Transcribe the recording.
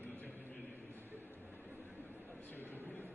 Но тем не менее, все это будет.